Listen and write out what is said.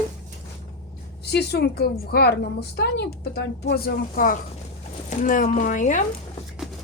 Всі сумки в гарному стані, питань по замках немає.